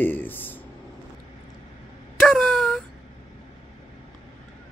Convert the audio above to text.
Is. Ta-da!